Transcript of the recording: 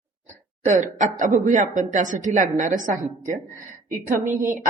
तर आता बघूया आपण त्यासाठी लागणारं साहित्य. इथं मी ही